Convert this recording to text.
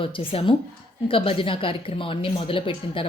వచ్చేసాము. ఇంకా భజన కార్యక్రమం అన్నీ మొదలుపెట్టిన తర్వాత.